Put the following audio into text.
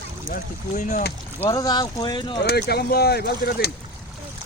বালতি কই না? ঘরে যাও, কই না। ওই কালাম ভাই, বালতিটা দিন।